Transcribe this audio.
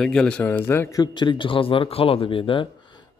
Kelishaverasizlar. Ko'pchilik jihozlari qoladi bu yerda.